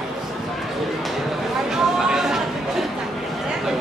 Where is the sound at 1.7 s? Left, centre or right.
Centre.